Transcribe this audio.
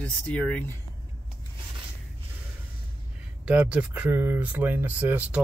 Steering, adaptive cruise, lane assist,